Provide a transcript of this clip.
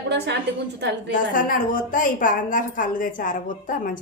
కూడా శాంతి గుంచు తల్లి. దసరా నాడు పోతా, ఇప్పుడు అందాక కళ్ళు తెచ్చి ఆరబోతా మంచి.